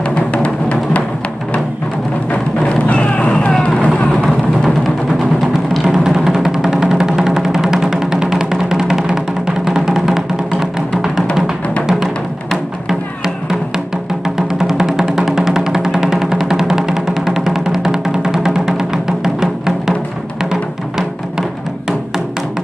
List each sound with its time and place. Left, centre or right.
0.1 s music: left
2.6 s music: left
5.7 s music: centre
14.6 s music: centre